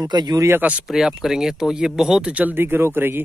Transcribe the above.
का यूरिया का स्प्रे आप करेंगे तो ये बहुत जल्दी ग्रो करेगी।